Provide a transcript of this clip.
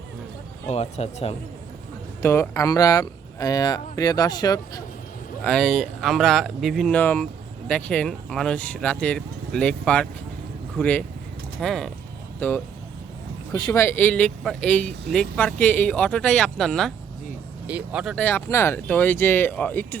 ও আচ্ছা আচ্ছা। তো আমরা প্রিয় দর্শক, আমরা বিভিন্ন দেখেন মানুষ রাতের লেক পার্ক ঘুরে। হ্যাঁ, তো খুশি ভাই, এই লেক পার্কে এই অটোটাই আপনার না? জি। এই অটোটাই আপনার? তো এই যে একটু।